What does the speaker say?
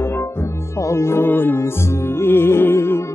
黄昏时。